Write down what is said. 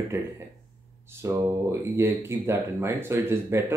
है। सो ये keep that in mind. So it is better.